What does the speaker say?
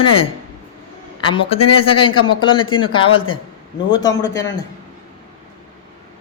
ఆ మొక్క తినేసాక ఇంకా మొక్కలోనే తిను కావాలితే. నువ్వు తమ్ముడు తినండి.